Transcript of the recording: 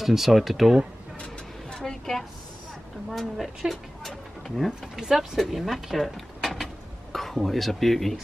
Inside the door. 3 gas and 1 electric. Yeah. It's absolutely immaculate. Cool, it is a beauty.